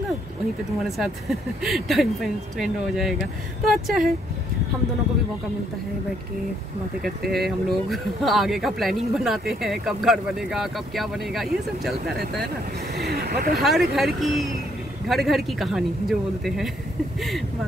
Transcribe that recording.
वहीं पे तुम्हारे साथ टाइम स्पेंड हो जाएगा, तो अच्छा है। हम दोनों को भी मौका मिलता है, बैठ के बातें करते हैं हम लोग, आगे का प्लानिंग बनाते हैं, कब घर बनेगा, कब क्या बनेगा, ये सब चलता रहता है ना। मतलब हर घर की कहानी जो बोलते हैं।